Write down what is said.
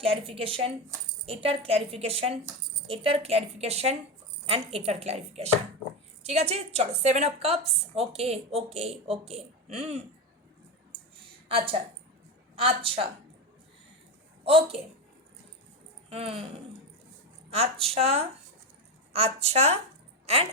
Clarification, এটার clarification, এটার clarification and এটার ক্ল্যারিফিকেশন। ঠিক আছে, চলো। Seven of Cups, okay. আচ্ছা, ওকে, আচ্ছা, অ্যান্ড।